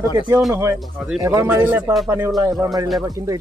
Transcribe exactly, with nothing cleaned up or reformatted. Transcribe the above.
কেতিয়াও নহয়, এবাৰ মাৰিলে এবাৰ পানী ওলায়, এবাৰ মাৰিলে এবাৰ, কিন্তু।